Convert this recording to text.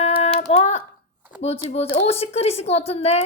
어? 뭐지, 뭐지? 오, 시크릿일 것 같은데?